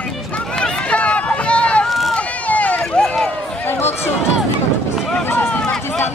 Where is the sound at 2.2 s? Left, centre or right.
Left.